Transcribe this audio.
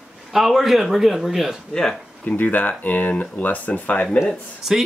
Oh, we're good, we're good, we're good. Yeah, you can do that in less than 5 minutes. See,